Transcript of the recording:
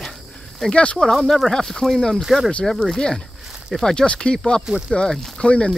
And guess what? I'll never have to clean those gutters ever again if I just keep up with cleaning.